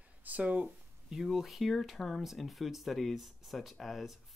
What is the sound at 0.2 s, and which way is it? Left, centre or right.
Speech, right.